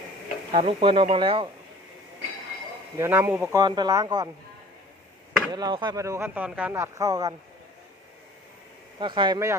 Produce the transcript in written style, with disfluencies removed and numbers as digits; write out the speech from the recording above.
อัดลูกปืนออกมาแล้ว เดี๋ยวนำอุปกรณ์ไปล้างก่อน เดี๋ยวเราค่อยมาดูขั้นตอนการอัดเข้ากัน ถ้าใครไม่อยาก